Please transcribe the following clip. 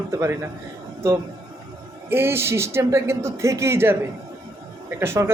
করতে পারি না। তো এই সিস্টেমটা কিন্তু থেকেই যাবে। একটা সরকার।